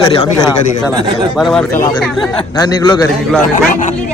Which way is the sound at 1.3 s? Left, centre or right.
Centre.